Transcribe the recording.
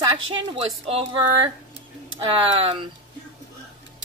Transaction was over.